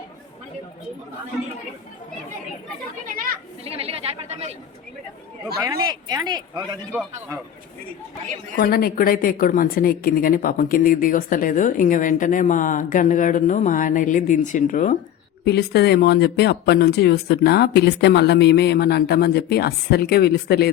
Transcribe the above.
కొండను ఎక్కుడైతే ఎక్కుడు మంచిగానే ఎక్కింది, కానీ పాపం కిందికి దిగొస్తలేదు. ఇంకా వెంటనే మా గన్నుగాడును మా ఆయన వెళ్ళి దించిండ్రు. పిలుస్తుందేమో అని చెప్పి అప్పటి నుంచి చూస్తున్నా. పిలిస్తే మళ్ళీ మేమే ఏమని అంటామని చెప్పి అస్సలకే పిలుస్తలేదు.